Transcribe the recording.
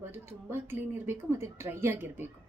ಅದು ತುಂಬ ಕ್ಲೀನ್ ಇರಬೇಕು ಮತ್ತು ಡ್ರೈ ಆಗಿರಬೇಕು.